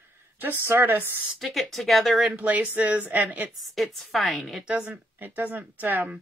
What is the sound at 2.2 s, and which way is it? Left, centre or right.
Speech, right.